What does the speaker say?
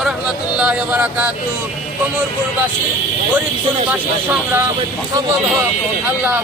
রহমতুল্লাহ বারাকাতু। কোমরপুরবাসী, ফরিদপুরবাসীর সংগ্রাম সফল হোক। আল্লাহ।